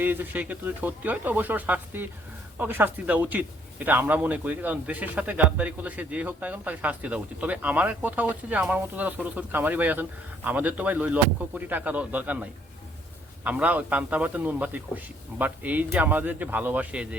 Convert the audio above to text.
সেই ক্ষেত্রে যদি সত্যি হয় তো অবশ্যই ওকে শাস্তি দেওয়া উচিত, এটা আমরা মনে করি। কারণ দেশের সাথে গাদ্দারি করলে সে যেই হোক না কেন তাকে শাস্তি দেওয়া উচিত। তবে আমার এক কথা হচ্ছে যে আমার মতো যারা ছোটো ছোটো খামারি ভাই আছেন, আমাদের তো ভাই লক্ষ কোটি টাকা দরকার নাই, আমরা ওই পান্তা ভাতে নুন ভাতে খুশি। বাট এই যে আমাদের যে ভালোবাসে যে।